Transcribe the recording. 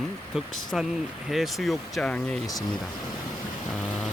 덕산 해수욕장에 있습니다.